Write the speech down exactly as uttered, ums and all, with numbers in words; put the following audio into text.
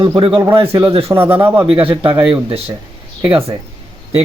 পরিকল্পনাই ছিল যে সোনা দানা বা বিকাশের টাকা এই উদ্দেশ্যে, ঠিক আছে।